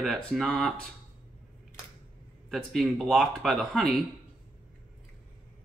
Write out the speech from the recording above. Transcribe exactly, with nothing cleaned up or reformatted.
That's not, that's being blocked by the honey.